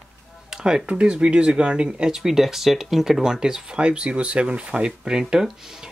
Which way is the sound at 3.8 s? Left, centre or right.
Right.